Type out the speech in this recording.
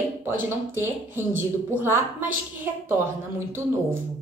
Pode não ter rendido por lá, mas que retorna muito novo.